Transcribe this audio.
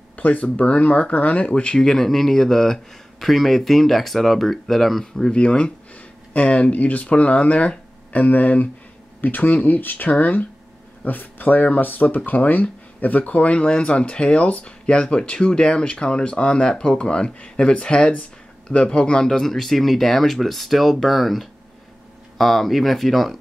Place a burn marker on it, which you get in any of the pre-made theme decks that I'm reviewing. And you just put it on there, and then between each turn, a player must flip a coin. If the coin lands on tails, you have to put 2 damage counters on that Pokemon. If it's heads, the Pokemon doesn't receive any damage, but it's still burned, even if you don't